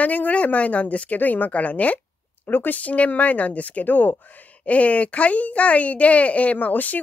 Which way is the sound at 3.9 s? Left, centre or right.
Left.